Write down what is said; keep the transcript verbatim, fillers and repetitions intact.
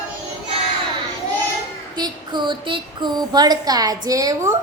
તીખું તીખું ભડકા જેવું.